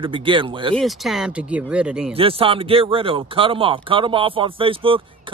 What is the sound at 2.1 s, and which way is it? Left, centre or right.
Speech, centre.